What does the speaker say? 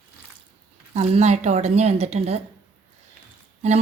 നന്നായിട്ട് ഉടഞ്ഞ് വെന്തിട്ടുണ്ട്. അങ്ങനെ.